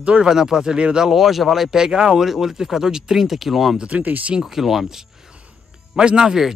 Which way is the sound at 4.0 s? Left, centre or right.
Right.